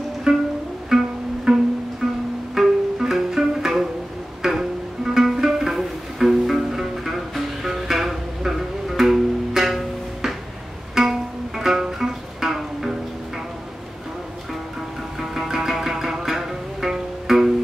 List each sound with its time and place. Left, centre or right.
0.3 s music: centre
11.0 s music: centre
15.1 s music: centre